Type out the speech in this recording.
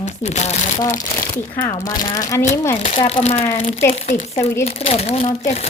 สีดำแล้วก็สีขาวมานะ อันนี้เหมือนจะประมาณ 70 Swedish kronor เนาะ